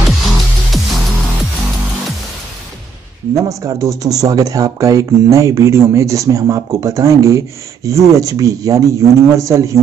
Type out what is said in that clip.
नमस्कार दोस्तों, स्वागत है आपका एक नए वीडियो में जिसमें हम आपको बताएंगे UHB यानी यूनिवर्सल।